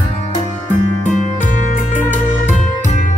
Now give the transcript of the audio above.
(no speech)